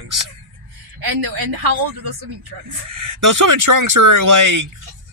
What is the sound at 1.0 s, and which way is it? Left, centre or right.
Speech, right.